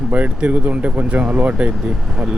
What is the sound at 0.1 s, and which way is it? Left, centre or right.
Speech, right.